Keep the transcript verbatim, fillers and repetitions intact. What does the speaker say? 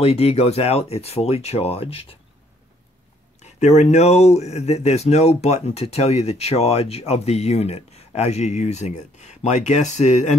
E D goes out, it's fully charged. There are no, there's no button to tell you the charge of the unit as you're using it. My guess is, and